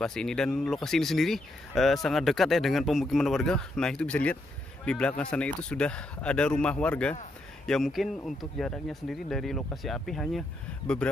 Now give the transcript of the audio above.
Lokasi ini dan lokasi ini sendiri sangat dekat ya dengan pemukiman warga. Nah, itu bisa dilihat di belakang sana itu sudah ada rumah warga. Ya mungkin untuk jaraknya sendiri dari lokasi api hanya beberapa.